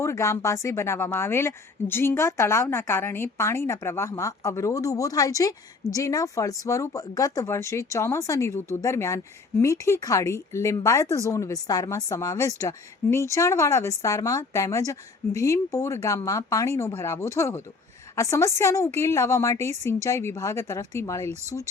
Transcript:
ગામ પાસે બનાવવામાં આવેલ ઝીંગા તળાવના કારણે પાણીના પ્રવાહમાં અવરોધ ઊભો થાય છે, જેના ફળસ્વરૂપ ગત વર્ષે ચોમાસાની ઋતુ દરમિયાન મીઠી ખાડી લિંબાયત ઝોન વિસ્તારમાં સમાવિષ્ટ નીચાણવાળા વિસ્તારમાં તેમજ ભીમપોર ગામમાં પાણીનો ભરાવો થયો હતો. આ સમસ્યાનો ઉકેલ લાવવા માટે સિંચાઈ વિભાગ તરફથી મળેલ સૂચના.